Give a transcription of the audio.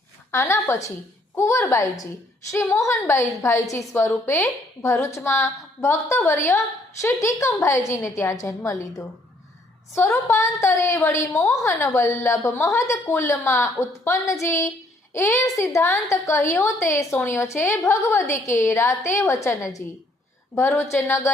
આના પછી કુંવરબાઈજી શ્રી મોહનભાઈ ભાઈજી સ્વરૂપે ભરૂચમાં ભક્તવર્ય શ્રી ટીકમભાઈજીને ત્યાં જન્મ લીધો. સ્વરૂપાંતરે વળી મોહન વલ્લભ મહદ કુલમાં ઉત્પન્નજી, એ સિદ્ધાંત કહ્યો તે સુણ્યો છે ભગવદી કે રાતે વચનજી. ભરૂચ નગર.